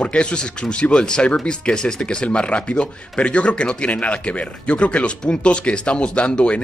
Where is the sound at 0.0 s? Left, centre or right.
Left.